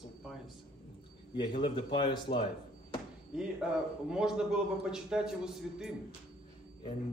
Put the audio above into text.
Pious. Yeah, he lived a pious life. И можно было бы почитать его святым. And